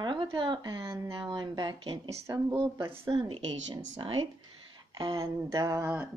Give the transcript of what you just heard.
Hotel, and now I'm back in Istanbul, but still on the Asian side. And